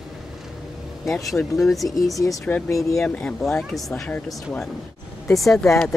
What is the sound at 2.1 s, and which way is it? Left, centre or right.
Speech, left.